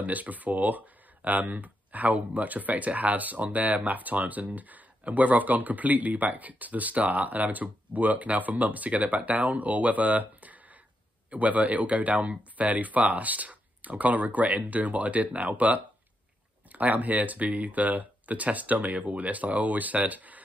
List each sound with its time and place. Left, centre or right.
0.0 s speech: right